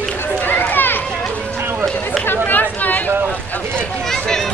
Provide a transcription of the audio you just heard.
Tower.